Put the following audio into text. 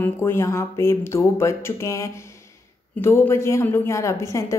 हमको यहाँ पे 2 बज चुके हैं। 2 बजे हम लोग यहाँ राबी सेंटर।